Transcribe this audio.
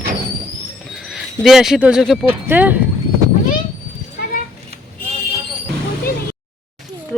দিয়ে আসি তোজোকে পড়তে।